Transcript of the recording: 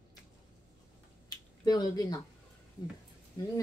매운 여기 있나? 응.